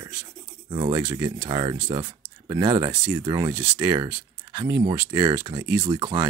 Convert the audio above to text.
And the legs are getting tired and stuff. But now that I see that they're only just stairs, how many more stairs can I easily climb?